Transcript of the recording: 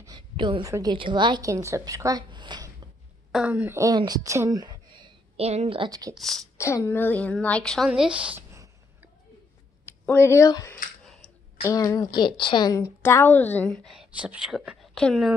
Don't forget to like and subscribe. And let's get 10 million likes on this video and get 10,000 subscribe 10 million.